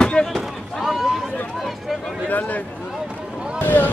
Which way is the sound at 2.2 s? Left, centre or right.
Left.